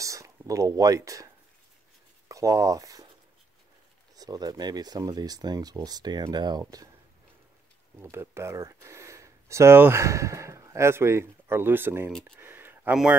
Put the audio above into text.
Little white cloth so that maybe some of these things will stand out a little bit better. So as we are loosening, I'm wearing